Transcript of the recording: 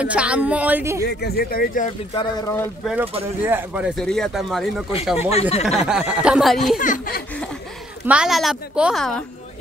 Chamoy. Sí, es que si esta bicha se pintara de rojo el pelo, parecería tamarindo con chamoy. Tamarindo. Mala la coja, va.